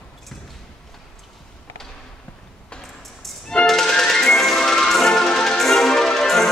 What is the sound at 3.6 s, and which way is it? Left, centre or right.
Music, centre.